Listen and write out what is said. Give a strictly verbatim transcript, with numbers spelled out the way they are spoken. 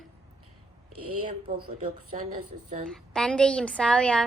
İyiyim Pofuduk, sen nasılsın? Ben de iyiyim, sağ ol ya.